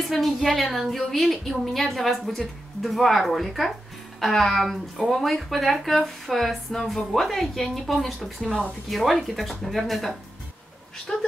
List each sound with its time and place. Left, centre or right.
0.1 s speech: centre